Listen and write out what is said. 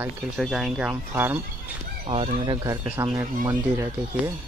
Cycle से जाएंगे हम फार्म। और मेरे घर के सामने एक मंदिर है, देखिए।